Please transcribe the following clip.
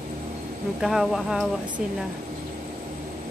Magkahawa-hawa sila.